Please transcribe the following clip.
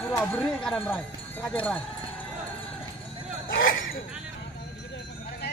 Beri kanan, Rai. Sengaja, Rai.